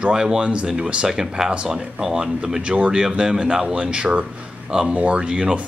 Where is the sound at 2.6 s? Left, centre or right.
Right.